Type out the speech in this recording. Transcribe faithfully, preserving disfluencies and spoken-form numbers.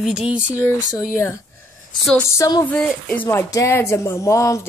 V Ds here, so yeah. So some of it is my dad's and my mom's.